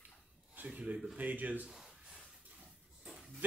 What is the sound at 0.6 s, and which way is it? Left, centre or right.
Speech, right.